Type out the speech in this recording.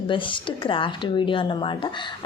Best craft video అన్నమాట.